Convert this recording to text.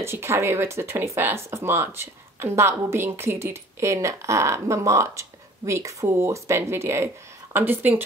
Actually carry over to the 21st of March, and that will be included in my March week 4 spend video. I'm just being